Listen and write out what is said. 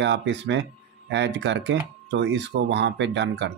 आप इसमें ऐड करके तो इसको वहाँ पे डन कर।